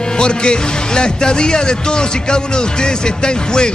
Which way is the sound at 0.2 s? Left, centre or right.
Left.